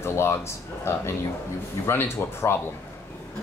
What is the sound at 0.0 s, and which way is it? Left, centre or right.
Speech, left.